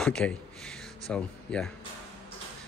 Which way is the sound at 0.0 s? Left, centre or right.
Centre.